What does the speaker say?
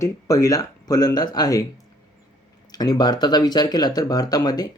पहिला फलंदाज आहे. आणि भारताचा विचार केला तर भारतामध्ये.